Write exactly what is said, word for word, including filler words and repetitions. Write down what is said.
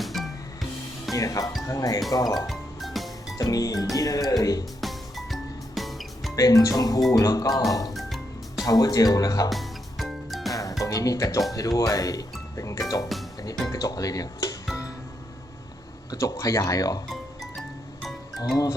นี่นะครับ ข้างในก็ จะมีนี่เลย เป็นแชมพูแล้วก็ shower gel นะครับ อ่า ตรงนี้มีกระจกให้ด้วย เป็นกระจก อันนี้เป็นกระจกอะไรเนี่ย กระจกขยายเหรอ อ๋อ